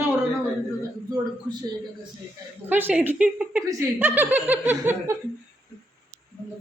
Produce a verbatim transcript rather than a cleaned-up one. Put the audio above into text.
नवरा नवरी जोड खुश आहे का कसं आहे काय? खुश आहे ती. खुश आहे. म्हणलं.